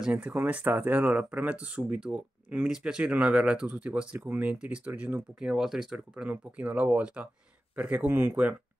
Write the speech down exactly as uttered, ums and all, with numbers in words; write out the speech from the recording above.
Gente, come state? Allora, premetto subito, mi dispiace di non aver letto tutti i vostri commenti, li sto leggendo un pochino alla volta, li sto recuperando un pochino alla volta, perché comunque.